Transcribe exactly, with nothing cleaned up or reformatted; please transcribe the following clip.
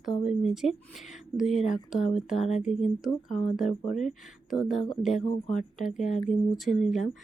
হবে, মেজে ধুয়ে রাখতে হবে। তার আগে কিন্তু খাওয়া দাওয়ার পরে তো দেখো ঘরটাকে আগে মুছে নিলাম।